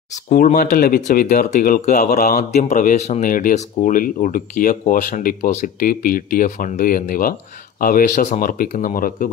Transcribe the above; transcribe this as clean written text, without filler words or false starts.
School മാറ്റം ലഭിച്ച വിദ്യാർത്ഥികൾക്ക് അവർ ആദ്യം പ്രവേശനം നേടിയ സ്കൂളിൽ ഒടുക്കിയ caution deposit, PTA fund എന്നിവ അപേക്ഷ സമർപ്പിക്കുന്ന മുറക്ക്.